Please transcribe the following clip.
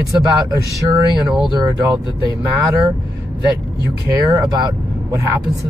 It's about assuring an older adult that they matter, that you care about what happens to